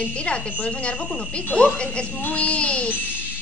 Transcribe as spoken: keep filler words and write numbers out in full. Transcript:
Mentira, te puedo enseñar Boku no Pico. Es, es- es muy.